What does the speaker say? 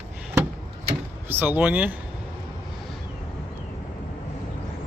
В салоні.